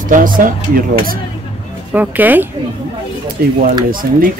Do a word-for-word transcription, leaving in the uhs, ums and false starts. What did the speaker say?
Mostaza y rosa. Ok. Igual es en licra.